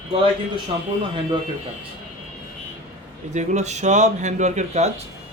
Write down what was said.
গলায় কিন্তু সম্পূর্ণ হ্যান্ডওয়ার্কের কাজ, এই যেগুলো সব হ্যান্ডওয়ার্কের কাজ।